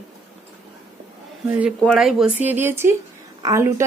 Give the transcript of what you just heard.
কড়াই বসিয়ে দিয়েছি, আলুটা।